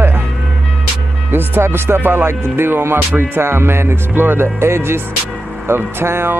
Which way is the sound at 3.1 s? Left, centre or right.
Right.